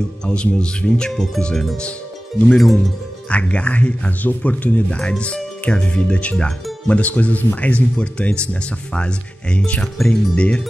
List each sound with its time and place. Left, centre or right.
0.3 s speech: left
1.1 s speech: centre
3.3 s speech: left
10.0 s speech: centre
10.3 s speech: left